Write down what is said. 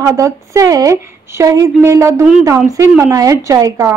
शहादत सह शहीद मेला धूमधाम से मनाया जाएगा।